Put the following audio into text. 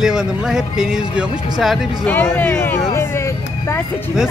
Alev Hanım'la hep beni izliyormuş. Bu sefer de biz onu izliyoruz. Evet. Ben seçimin